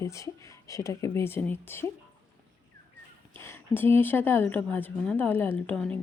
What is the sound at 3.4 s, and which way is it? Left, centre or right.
Speech, centre.